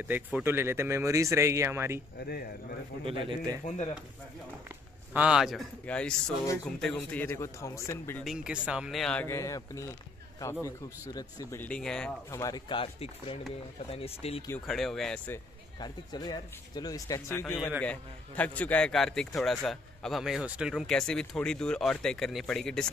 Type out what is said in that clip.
एक फ़ोटो ले लेते हैं, मेमोरीज रहेगी हमारी। अरे यार मेरे फोटो ले लेते हैं। हाँ आ जाओ गाइस। सो घूमते घूमते ये देखो थॉमसन बिल्डिंग के सामने आ गए हैं। अपनी काफ़ी खूबसूरत सी बिल्डिंग है। हमारे कार्तिक फ्रेंड भी हैं, पता नहीं स्टिल क्यों खड़े हो गए ऐसे। कार्तिक चलो यार, चलो स्टैचू क्यों बन गए। थक चुका है कार्तिक थोड़ा सा। अब हमें हॉस्टल रूम कैसे भी थोड़ी दूर और तय करनी पड़ेगी।